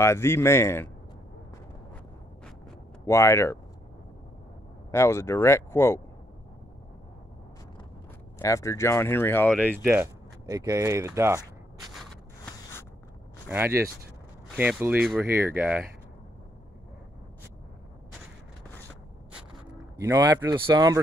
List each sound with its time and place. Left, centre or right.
0.0 s speech: centre
3.1 s speech: centre
4.9 s speech: centre
8.4 s speech: centre
9.8 s speech: centre
13.5 s speech: centre
20.0 s speech: centre